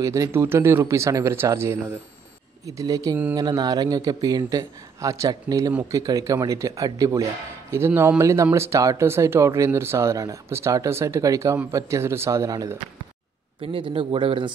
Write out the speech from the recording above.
ഇതിന് 220 റുപ്പീസാണ് ഇവർ ചാർജ് ചെയ്യുന്നത്. ഇതിലേക്ക് ഇങ്ങനെ നാരങ്ങയൊക്കെ പിഴിഞ്ഞിട്ട് ആ ചട്നിയിൽ മുക്കി കഴിക്കാൻ വേണ്ടിയിട്ട് അടിപൊളിയാണ്. ഇത് നോർമലി നമ്മൾ സ്റ്റാർട്ടേഴ്സായിട്ട് ഓർഡർ ചെയ്യുന്നൊരു സാധനമാണ്. അപ്പോൾ സ്റ്റാർട്ടേഴ്സായിട്ട് കഴിക്കാൻ പറ്റിയ ഒരു സാധനമാണിത്. പിന്നെ ഇതിന്റെ കൂടെ വരുന്ന